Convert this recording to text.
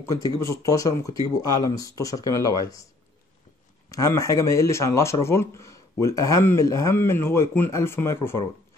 ممكن تجيبه 16، ممكن تجيبه أعلى من 16 كمان لو عايز. اهم حاجة ما يقلش عن 10 فولت، والأهم الأهم ان هو يكون 1000 مايكرو فاراد.